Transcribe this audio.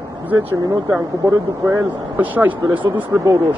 10 minute, am coborât după el, 16, s-a dus spre Bou Roșu.